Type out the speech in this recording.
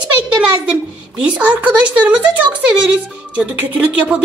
Beklemezdim. Biz arkadaşlarımızı çok severiz. Cadı kötülük yapabilir.